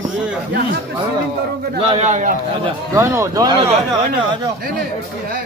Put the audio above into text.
Join हो, join हो, join हो।